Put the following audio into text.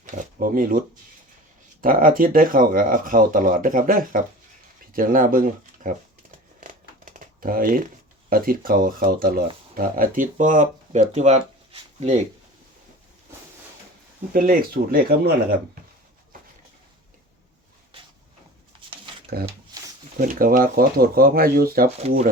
ครับบ่มีหลุด ถ้าอาทิตย์ได้เข้าก็เอาเข้าตลอดนะครับเด้อครับ พิจารณาเบิ่งครับ ถ้าอาทิตย์เข้าก็เข้าตลอด ถ้าอาทิตย์บ่แบบที่ว่าเลข มันเป็นเลขสูตรเลขคำนวณนะครับ ครับ เพิ่นก็ว่าขอโทษขออภัยอยู่จับคู่นะ